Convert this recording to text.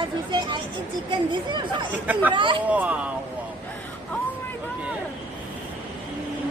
You say I eat chicken. This is also eating rice. Wow. Oh my God. Okay.